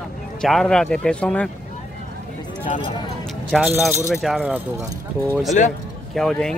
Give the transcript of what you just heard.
4 दांत है। पैसों में 4 लाख रुपए 4 दांतों का। तो इसके क्या हो जाएंगे?